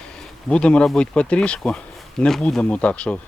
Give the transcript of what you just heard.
Будемо робити потрішку. Не будемо так, що.